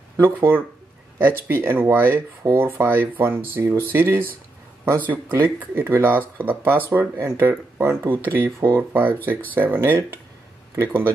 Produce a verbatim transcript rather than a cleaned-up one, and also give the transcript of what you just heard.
Look for H P N Y four five one zero series. Once you click, it will ask for the password. Enter one two three four five six seven eight. Click on the